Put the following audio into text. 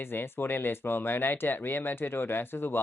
စဉ် Sporting Lisbon, Man United, Real Madrid တို့အတွက်စုစုပေါ